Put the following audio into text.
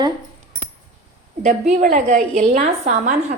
ಡಬ್ಬಿ ಒಳಗೆ ಎಲ್ಲ ಸಾಮಾನು.